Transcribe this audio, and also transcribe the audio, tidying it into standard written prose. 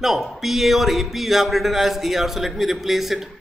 Now PA or AP you have written as AR, so let me replace it.